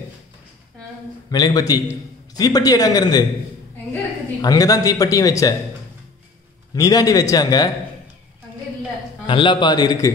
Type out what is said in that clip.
மிளகு பத்தி தீப்பெட்டி எடு அங்கிருந்து. அங்கதான் தீப்பெட்டியும் வச்ச, நீ தாண்டி வச்ச அங்க. நல்லா பாரு இருக்கு.